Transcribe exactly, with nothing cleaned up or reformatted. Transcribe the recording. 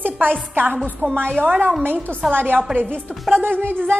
Principais cargos com maior aumento salarial previsto para dois mil e dezenove.